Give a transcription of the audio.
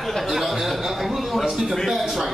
You know, and I'm really only speaking facts right.